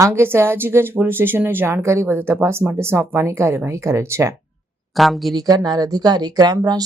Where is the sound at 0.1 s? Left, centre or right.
Right.